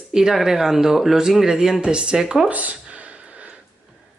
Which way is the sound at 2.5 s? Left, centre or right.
Right.